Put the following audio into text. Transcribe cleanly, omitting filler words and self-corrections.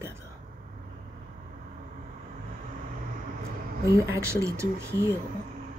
When you actually do heal.